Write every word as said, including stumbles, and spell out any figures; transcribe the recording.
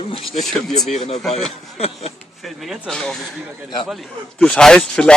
Ich denke, wir wären dabei. Fällt mir jetzt erst auf, ich spiele gar keine Ja. Quali. Das heißt vielleicht.